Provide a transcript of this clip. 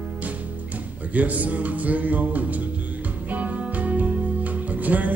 I guess I'm feeling old today. I can't.